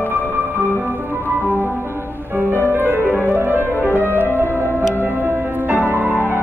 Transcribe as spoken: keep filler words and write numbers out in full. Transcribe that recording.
(no speech)